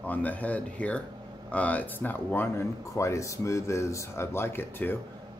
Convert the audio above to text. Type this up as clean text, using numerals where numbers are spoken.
On the head here, it's not running quite as smooth as I'd like it to.